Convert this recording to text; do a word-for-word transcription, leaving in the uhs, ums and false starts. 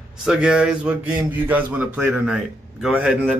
So guys, what game do you guys want to play tonight? Go ahead and let